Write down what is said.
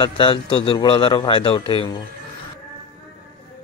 ଚାଲ, ତୋ ଦୁର୍ବଳତାର ଫାଇଦା ଉଠେଇବି ମୁଁ।